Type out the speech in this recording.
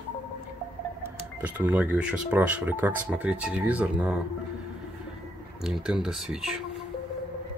Потому что многие еще спрашивали, как смотреть телевизор на Nintendo Switch.